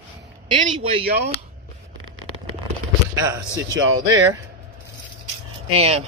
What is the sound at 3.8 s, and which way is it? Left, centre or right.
Speech, right.